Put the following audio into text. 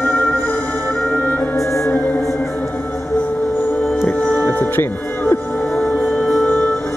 Wait, that's a train.